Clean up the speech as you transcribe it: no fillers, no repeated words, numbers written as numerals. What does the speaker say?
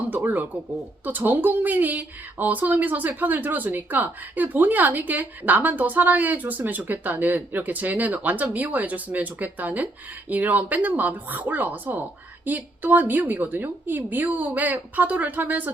올라올 거고 또 전 국민이 손흥민 선수의 편을 들어주니까 본의 아니게 나만 더 사랑해 줬으면 좋겠다는, 이렇게 쟤는 완전 미워해 줬으면 좋겠다는 이런 뺏는 마음이 확 올라와서 이 또한 미움이거든요. 이 미움의 파도를 타면서.